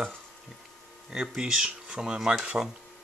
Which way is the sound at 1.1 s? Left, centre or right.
Centre.